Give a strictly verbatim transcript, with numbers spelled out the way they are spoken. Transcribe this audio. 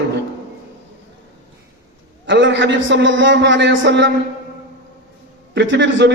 আল্লাহর হাবিব সাল্লাল্লাহু আলাইহি ওয়াসাল্লাম পৃথিবীর জমিনে।